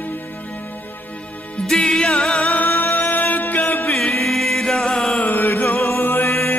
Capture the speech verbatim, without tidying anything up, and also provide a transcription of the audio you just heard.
दिया कबीरा रोए।